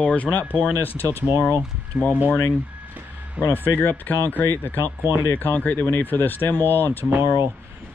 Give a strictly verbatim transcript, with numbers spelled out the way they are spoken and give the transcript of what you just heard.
We're not pouring this until tomorrow, tomorrow morning. We're gonna figure up the concrete, the quantity of concrete that we need for this stem wall, and tomorrow.